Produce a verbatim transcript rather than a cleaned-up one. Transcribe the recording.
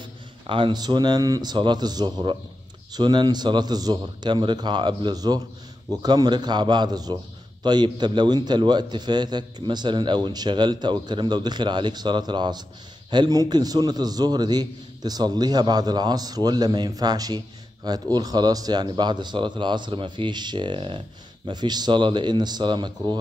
عن سنن صلاة الظهر. سنن صلاة الظهر كم ركعة قبل الظهر وكم ركعة بعد الظهر؟ طيب طب لو انت الوقت فاتك مثلا أو انشغلت أو الكلام ده ودخل عليك صلاة العصر، هل ممكن سنة الظهر دي تصليها بعد العصر ولا ما ينفعش؟ هتقول خلاص يعني بعد صلاة العصر ما فيش ما فيش صلاة لأن الصلاة مكروهة.